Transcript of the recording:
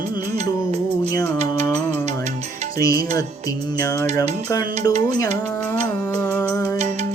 കണ്ടു ഞാൻ, സ്നേഹത്തിനാഴം കണ്ടു ഞാൻ.